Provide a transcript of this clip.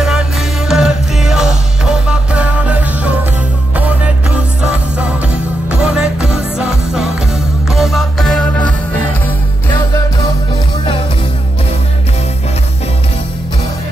La nuit le triomphe, on va faire le show. On est tous ensemble, on est tous ensemble. On va faire la fête, fiers de nos couleurs.